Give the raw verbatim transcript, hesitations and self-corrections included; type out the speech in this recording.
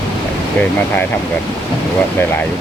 เคยมาถ่ายทำกันหรือว่าหลายๆ